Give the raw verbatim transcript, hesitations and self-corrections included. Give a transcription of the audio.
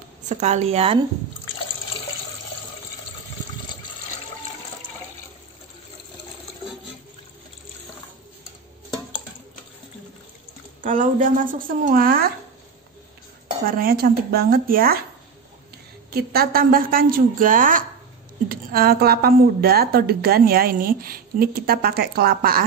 Sekalian. Kalau udah masuk semua, warnanya cantik banget ya. Kita tambahkan juga uh, kelapa muda atau degan ya ini. Ini kita pakai kelapa.